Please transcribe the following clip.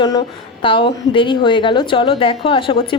জন্য তাও দেরি হয়ে গেল। চলো দেখো, আশা করছি।